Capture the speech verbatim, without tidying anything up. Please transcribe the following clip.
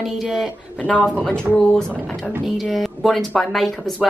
I need it, but now I've got my drawers, so I don't need it. Wanting to buy makeup as well.